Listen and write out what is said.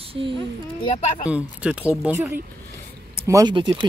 Il n'y a pas C'est trop bon. Curry. Moi, je m'étais pris.